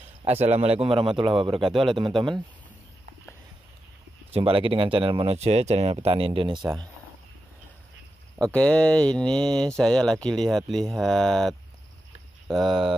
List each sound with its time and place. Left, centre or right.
0.2 s speech: right
4.3 s speech: right
8.5 s speech: centre